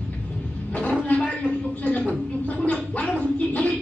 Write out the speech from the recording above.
Hakuna habari ya kutokusanya kuni. Kutokusanya wala ufikiri.